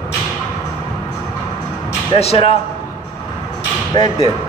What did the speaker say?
4, 5.